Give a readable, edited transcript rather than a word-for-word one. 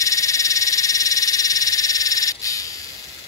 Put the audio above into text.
(no speech)